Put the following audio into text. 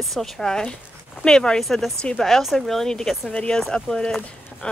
Still try. I may have already said this too, but I also really need to get some videos uploaded.